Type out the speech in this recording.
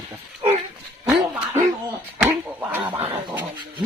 ও বাবা গো, ও বাবা গো।